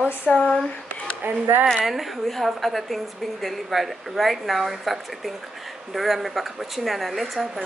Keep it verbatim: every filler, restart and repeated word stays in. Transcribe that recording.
Awesome. And then we have other things being delivered right now. In fact, I think ndio amepaka hapo chini analeta.